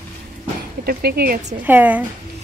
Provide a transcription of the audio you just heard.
এটা পেকে গেছে। হ্যাঁ।